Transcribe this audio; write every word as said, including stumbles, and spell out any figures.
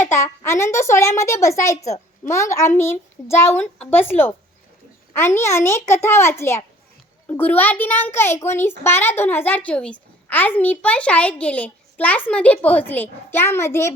आता आनंद सोहळ्यामध्ये बसायचं. मग आम्ही जाऊन बसलो आणि अनेक कथा वाचल्या. गुरुवार दिनांक एकोणीस बारा दोन हजार चोवीस. आज मी पण शाळेत गेले. क्लासमध्ये पोहोचले. त्यामध्ये.